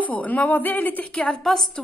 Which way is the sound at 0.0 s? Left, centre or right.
Left.